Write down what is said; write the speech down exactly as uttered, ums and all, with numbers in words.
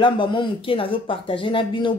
Lamba mwa moke nazopartage na bino.